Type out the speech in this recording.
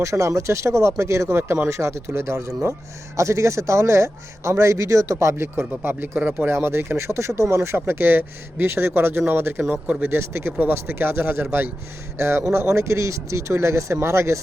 সমস্যা না, আমরা চেষ্টা করবো আপনাকে এরকম একটা মানুষের হাতে তুলে দেওয়ার জন্য। আচ্ছা ঠিক আছে, তাহলে আমরা এই ভিডিও তো পাবলিক করব। পাবলিক করার পরে আমাদের এখানে শত শত মানুষ আপনাকে বিয়ে শাদী করার জন্য আমাদেরকে নক করবে, দেশ থেকে প্রবাস থেকে হাজার হাজার ভাই। অনেকেরই স্ত্রী চলে গেছে, মারা গেছে।